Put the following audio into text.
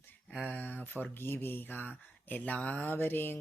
Forgive ചെയ്യുക, എല്ലാവരെയും.